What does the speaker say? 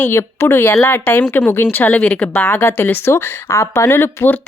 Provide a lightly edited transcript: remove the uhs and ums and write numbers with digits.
ఎప్పుడు ఎలా టైంకి ముగించాలో వీరికి బాగా తెలుసు. ఆ పనులు పూర్తి.